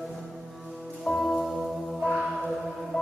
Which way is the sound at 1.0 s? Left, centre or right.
Centre.